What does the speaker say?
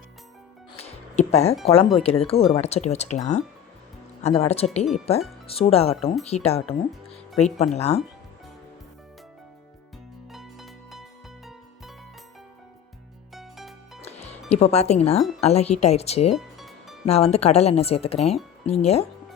இப்போ குழம்பு வைக்கிறதுக்கு ஒரு வடைச்சட்டி வச்சுக்கலாம். அந்த வடைச்சட்டி இப்போ சூடாகட்டும், ஹீட் ஆகட்டும், வெயிட் பண்ணலாம். இப்போ பார்த்தீங்கன்னா நல்லா ஹீட் ஆயிடுச்சு. நான் வந்து கடலை எண்ணெய் சேர்த்துக்கிறேன். நீங்கள்